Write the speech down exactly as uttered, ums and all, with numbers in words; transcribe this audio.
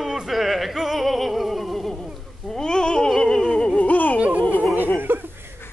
Music! Ooh. Ooh.